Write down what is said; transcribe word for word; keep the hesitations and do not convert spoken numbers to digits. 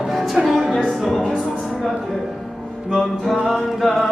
잘 모르겠어. 계속 생각해. 넌 당당.